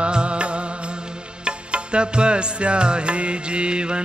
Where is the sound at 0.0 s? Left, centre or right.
Right.